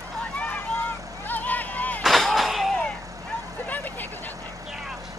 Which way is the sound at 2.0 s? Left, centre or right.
Centre.